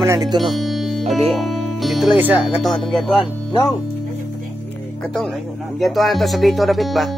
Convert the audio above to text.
Man dito no. O di dito lang isa katong atong giatuan. Nong. Katong giatuan ato sa Bito dapit ba?